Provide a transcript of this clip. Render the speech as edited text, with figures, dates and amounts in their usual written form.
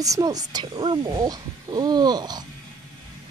It smells terrible. Ugh.